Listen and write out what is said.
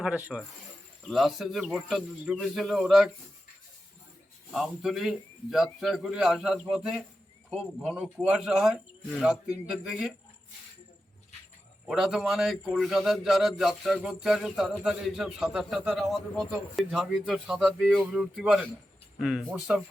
ভাটার সময়। লাস্টে যে বোটটা ডুবেছিল, ওরা আমতলি যাত্রা করে আসার পথে খুব ঘন কুয়াশা হয় রাত 3টের দিকে। ওরা তো মানে কলকাতার যারা যাত্রা করতে আসে তারা তার এইসব সাঁতার টাতার আমাদের মতো ঝাঁপিয়ে তো সাঁতার দিয়ে উপরে উঠতে পারে না। প্রস্রাব।